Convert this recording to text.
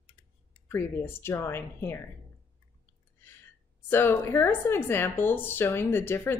previous drawing here. So here are some examples showing the different